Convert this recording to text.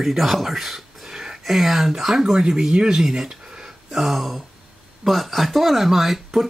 $30. And I'm going to be using it, but I thought I might put